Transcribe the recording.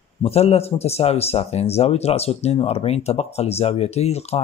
مثلث متساوي الساقين زاوية رأسه 42، تبقى لزاويتي القاعدة.